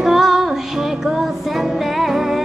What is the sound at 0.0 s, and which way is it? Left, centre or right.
Music, centre.